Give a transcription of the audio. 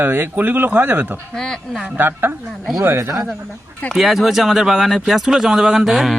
এই কলিগুলো খাওয়া যাবে তো? হ্যাঁ, না। ডাঁটটা বুড়ো হয়ে গেছে না? পেঁয়াজ হয়েছে আমাদের বাগানে। পেঁয়াজ তুলেছো আমাদের বাগান থেকে?